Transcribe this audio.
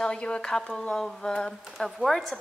Tell you a couple of words.